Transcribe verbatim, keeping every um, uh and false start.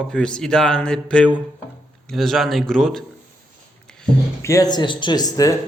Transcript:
Popiół jest idealny, pył, żadny grud. Piec jest czysty.